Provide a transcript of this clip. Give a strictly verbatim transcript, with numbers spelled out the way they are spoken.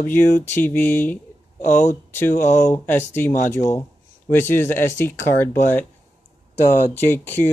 W T V oh two oh S D module, which is the S D card, but the J Q.